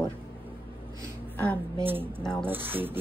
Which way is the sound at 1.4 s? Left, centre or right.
Centre.